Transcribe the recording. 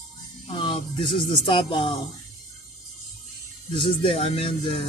This is the stop. This is the, I mean the